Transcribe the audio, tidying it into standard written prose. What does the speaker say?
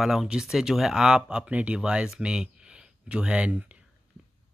वाला हूँ, जिससे जो है आप अपने डिवाइस में जो है।